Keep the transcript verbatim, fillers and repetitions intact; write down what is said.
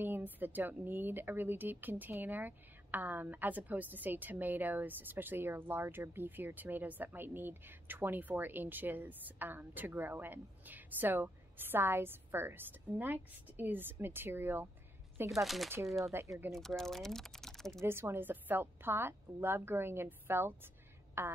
Beans that don't need a really deep container, um, as opposed to say tomatoes, especially your larger, beefier tomatoes that might need twenty-four inches um, to grow in. So size first. Next is material. Think about the material that you're gonna grow in. Like this one is a felt pot. Love growing in felt.